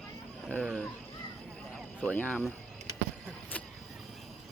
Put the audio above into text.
เออ สวยงามนะ